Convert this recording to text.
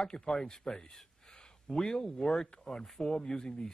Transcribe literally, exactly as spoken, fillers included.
Occupying space. We'll work on form using the